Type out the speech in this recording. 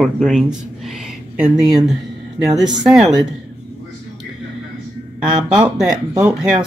Greens. And then, now this salad, I bought that Bolthouse